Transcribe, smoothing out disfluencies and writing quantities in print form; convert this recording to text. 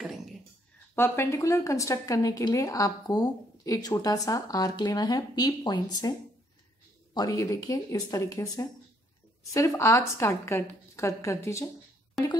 करेंगे। Perpendicular construct करने के लिए आपको एक छोटा सा आर्क लेना है P point से, और ये देखिए इस तरीके से सिर्फ आर्क स्टार्ट कर दीजिए।